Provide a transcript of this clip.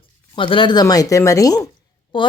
మొదలెడదామా అయితే మరి.